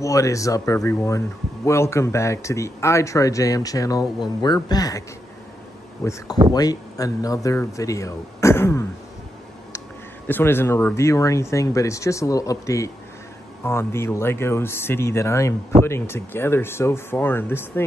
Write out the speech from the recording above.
What is up, everyone? Welcome back to the iTryJM channel when we're back with quite another video. This one isn't a review or anything, but it's just a little update on the Lego city that I am putting together so far. And this thing